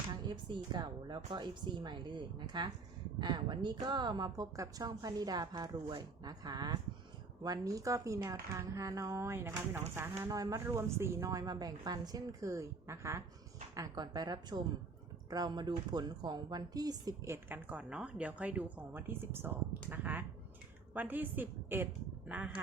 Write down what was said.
ทั้ง FC เก่าแล้วก็ FC ใหม่เลยนะคะ วันนี้ก็มาพบกับช่องพนิดาพารวยนะคะ วันนี้ก็มีแนวทางฮานอยนะคะพี่น้องสาฮานอยมัดรวม4นอยมาแบ่งปันเช่นเคยนะคะ ก่อนไปรับชม เรามาดูผลของวันที่ 11 กันก่อนเนาะเดี๋ยวค่อยดูของวันที่ 12 นะคะ วันที่ 11 นะคะ